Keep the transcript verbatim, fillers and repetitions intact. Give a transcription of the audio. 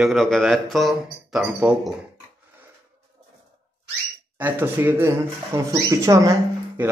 Yo creo que de estos tampoco. Esto sigue con sus pichones.